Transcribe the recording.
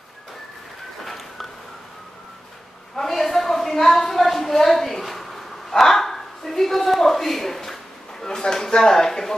Mami, esa cortina no se la quitó de allí. ¿Ah? Se quitó esa cortina. Pero está quitada, hay que